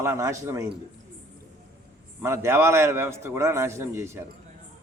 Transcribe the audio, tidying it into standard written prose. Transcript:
నాశనమైంది. మన దేవాలయాల వ్యవస్థ కూడా నాశనం చేశారు.